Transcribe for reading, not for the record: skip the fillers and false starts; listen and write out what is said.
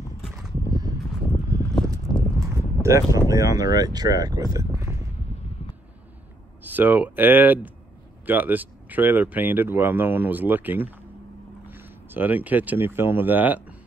Definitely on the right track with it. So Ed got this trailer painted while no one was looking, so I didn't catch any film of that.